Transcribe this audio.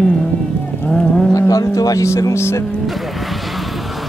V základu to váží 700.